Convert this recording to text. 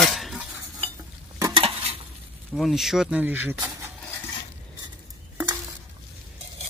Вон еще одна лежит.